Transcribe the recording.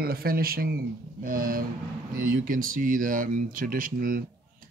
Finishing, you can see the traditional.